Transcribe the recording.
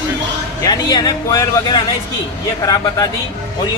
यानी ये है ना कोयल वगैरह ना इसकी ये खराब बता दी। और।